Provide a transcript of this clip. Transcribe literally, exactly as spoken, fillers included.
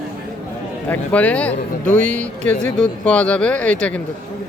একবারে দুই কেজি দুধ পাওয়া যাবে এইটা কিন্তু।